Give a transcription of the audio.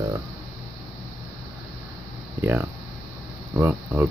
Yeah. Well, I hope